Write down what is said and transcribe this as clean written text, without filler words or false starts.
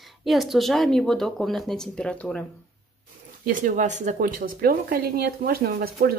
И остужаем его до комнатной температуры. Если у вас закончилась пленка или нет, можно воспользоваться.